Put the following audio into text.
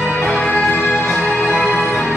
(no speech)